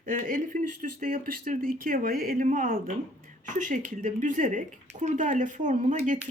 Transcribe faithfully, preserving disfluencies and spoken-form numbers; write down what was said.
Elif'in üst üste yapıştırdığı iki evayı elime aldım. Şu şekilde büzerek kurdele formuna getirdim.